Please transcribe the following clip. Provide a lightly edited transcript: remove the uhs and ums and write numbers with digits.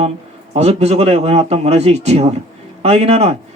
Osuk bisuk ole hoi no patton, more sikitse gor. Oi ki na noi?